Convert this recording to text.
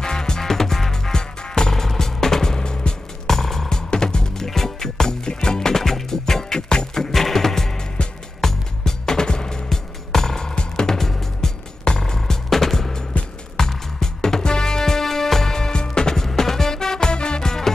(no speech)